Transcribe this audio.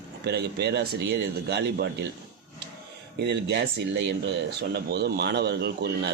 பிறகு பேராசிரியர் இது காலி பாட்டில், இதில் கேஸ் இல்லை என்று சொன்னபோது மாணவர்கள் கூறினார்கள்.